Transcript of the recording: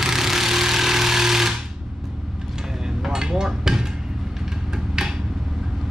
And one more.